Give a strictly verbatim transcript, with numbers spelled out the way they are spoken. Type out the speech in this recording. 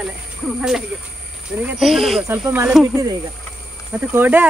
ಮಳೆಗೆ ನನಗೆ ಸ್ವಲ್ಪ ಮಳೆ ಬಿಟ್ಟಿದೆ ಈಗ, ಮತ್ತೆ ಕೊಡೆ.